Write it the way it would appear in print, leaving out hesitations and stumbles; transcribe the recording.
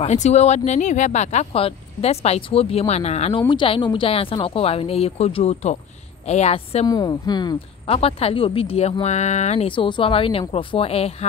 Nti wei wɔde n'ani hwɛ back akɔ Despite hɔ biem anaa ɔmo gyae na ɔmo gyae ansa na ɔkɔware no? Ɛyɛ kodwo tɔ, ɛyɛ asɛm o. Wakɔtale obi deɛ ho ara na ɛsɛ wo so aware ne nkurɔfoɔ ɛha.